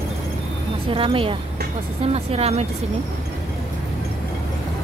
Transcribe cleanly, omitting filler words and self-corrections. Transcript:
Masih rame ya, posisinya masih rame di sini.